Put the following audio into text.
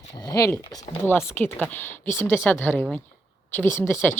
Гель була скидка 80 гривень. Чи 80.